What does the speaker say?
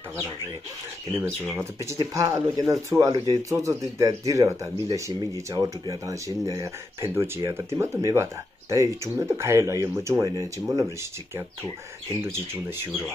ད་ག་རང་རེད། དེ་ནས་མ་སོང་ང་ཚོ་དཔེ་ཆ་དེ་ཕར་ཨ་ལོ་རྒྱ་ན་ཚུར་ཨ་ལོ་རྒྱ་གཙོ་གཙོ་དེ་ད་འདི་རེད་བ། ད་མི་ལ་གཞན་ཕན་གྱི་བྱ་བ་སྒྲུབ་ཡ་དང་གཞན་ལ་ཡ་ཕན་ཐོགས་བྱེད་ཡ་ད་དེ་མ་གཏོགས་མེད་པ། ད་ཡ་བྱུང་ན་ད་ཁ་ཡ་ལ་ཡོད། མ་བྱུང་བ་ཡིན་ན་ཅིག་སྨོན་ལམ་རེ་ཞིག་ཅིག་རྒྱབ་ཐུབ། དེ་འདྲ་ཅིག་བྱུང་ན་ཞུ་རེད་བ།